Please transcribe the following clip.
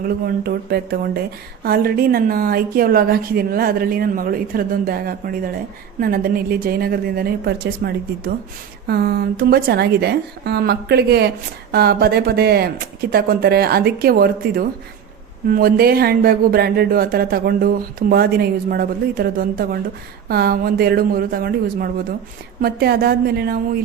ಮಗಳಿಗೂ ಒಂದು ಟೋಟ್ ಬ್ಯಾಗ್ ತೊಗೊಂಡೆ. ಆಲ್ರೆಡಿ ನನ್ನ ಐಕಿಯಾ ವ್ಲಾಗ್ ಹಾಕಿದ್ದೀನಲ್ಲ, ಅದರಲ್ಲಿ ನನ್ನ ಮಗಳು ಈ ಥರದ್ದೊಂದು ಬ್ಯಾಗ್ ಹಾಕ್ಕೊಂಡಿದ್ದಾಳೆ. ನಾನು ಅದನ್ನು ಇಲ್ಲಿ ಜಯನಗರದಿಂದಲೇ ಪರ್ಚೇಸ್ ಮಾಡಿದ್ದಿದ್ದು. ತುಂಬ ಚೆನ್ನಾಗಿದೆ. ಮಕ್ಕಳಿಗೆ ಪದೇ ಪದೇ ಕಿತ್ತಾಕೊಂತಾರೆ, ಅದಕ್ಕೆ ವರ್ತಿದು. ಒಂದೇ hand bag branded ಆ ಥರ ತಗೊಂಡು ತುಂಬ ದಿನ ಯೂಸ್ ಮಾಡೋ ಬದಲು ಈ ಥರದ್ದು ಒಂದು ತಗೊಂಡು, ಒಂದು ಎರಡು ಮೂರು ತಗೊಂಡು ಯೂಸ್ ಮಾಡ್ಬೋದು. ಮತ್ತು ಅದಾದಮೇಲೆ ನಾವು.